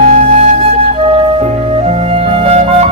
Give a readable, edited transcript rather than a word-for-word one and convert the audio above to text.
(no speech)